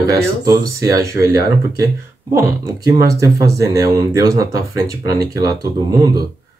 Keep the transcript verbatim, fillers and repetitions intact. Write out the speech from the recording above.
O resto Deus. Todos se ajoelharam porque, bom, o que mais tem a fazer, né? Um Deus na tua frente para aniquilar todo mundo?